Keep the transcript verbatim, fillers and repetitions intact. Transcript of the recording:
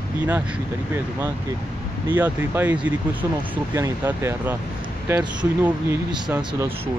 di nascita, ripeto, ma anche negli altri paesi di questo nostro pianeta Terra, terzo in ordine di distanza dal Sole.